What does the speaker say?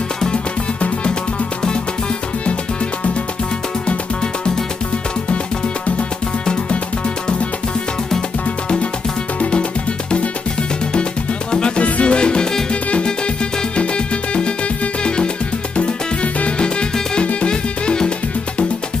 الله معك السويد.